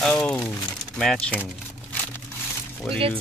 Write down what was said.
Oh, matching. What do you?